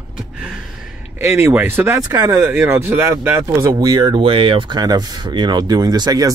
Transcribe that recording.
Anyway, so that's kind of, you know, so that was a weird way of kind of, you know, doing this. I guess.